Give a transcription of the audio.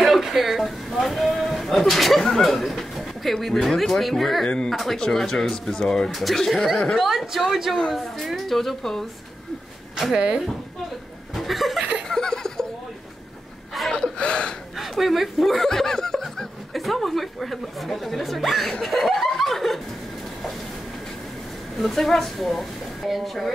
I don't care. Okay, we literally came here at like JoJo's Bizarre Adventure. Not JoJo's, dude. JoJo pose. Okay. Wait, my forehead. Is that what my forehead looks like? I'm gonna start crying. It looks like we're at school. Intro.